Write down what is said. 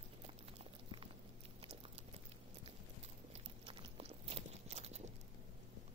(no speech)